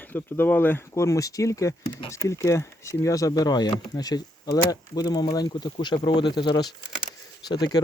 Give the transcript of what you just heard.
Тобто давали корму стільки, скільки сім'я забирає. Значить, але будемо маленьку таку ще проводити зараз все-таки.